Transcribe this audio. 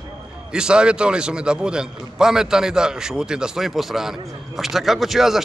I savjetovali su mi da budem pametan i da šutim, da stojim po strani. A šta, kako ću ja zaštititi?